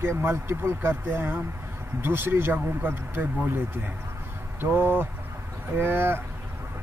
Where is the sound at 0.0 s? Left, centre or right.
Right.